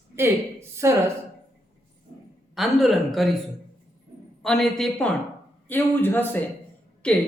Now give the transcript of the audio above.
એક સરસ આંદોલન કરીશું અને તે પણ એવું જ હશે કે.